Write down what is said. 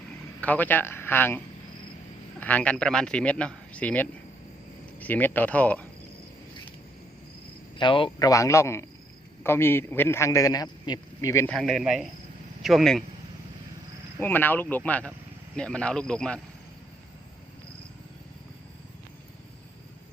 เขาก็จะห่างกันประมาณ4 เมตรเนาะ4 เมตร 4 เมตรต่อท่อ แล้วระหว่างร่อง ก็มีเว้นทางเดินนะครับ มีเว้นทางเดินไว้ ช่วงหนึ่ง โอ้มะนาวลูกดกมากครับเนี่ยมะนาวลูกดกมาก